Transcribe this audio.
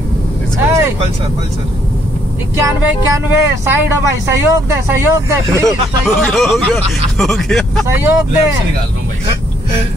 Pulsar Pulsar. 91 91 side है भाई, सहयोग दे, सहयोग दे प्लीज, सहयोग हो गया, हो गया, सहयोग दे। निकाल रहा हूँ भाई।